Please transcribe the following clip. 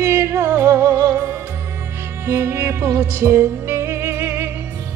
了，已不见你。